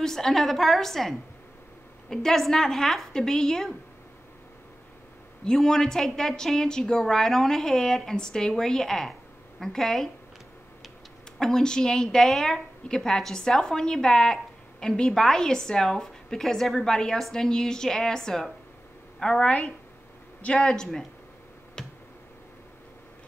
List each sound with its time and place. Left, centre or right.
0.0 s a woman's voice: centre
5.4 s a woman's voice: centre
11.3 s a woman's voice: centre
21.8 s tick-tock: centre